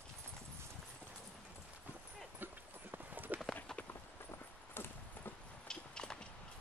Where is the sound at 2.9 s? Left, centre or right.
Right.